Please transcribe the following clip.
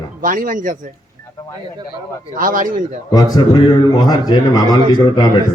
વાણી વંજા છે. આ વાણી વંજા. વાક્સફરી મોહાર છે ને મામાનો દીકરો ત્યાં બેઠો.